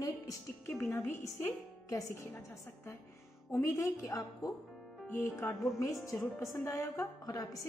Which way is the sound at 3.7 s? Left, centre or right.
Left.